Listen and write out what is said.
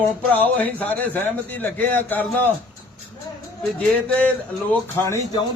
ہن بھراؤ، اسیں سارے سہمتی لگے آں کرن وی جے تے لوک کھانی چاہندے۔